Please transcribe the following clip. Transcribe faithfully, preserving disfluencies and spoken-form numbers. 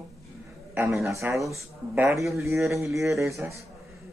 Amenazados varios líderes y lideresas.